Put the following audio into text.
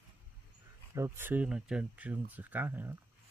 Zaub txhwb no tsw ntxim qab heev.